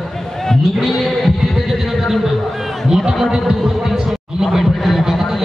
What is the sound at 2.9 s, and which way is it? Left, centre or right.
Heart sounds, centre.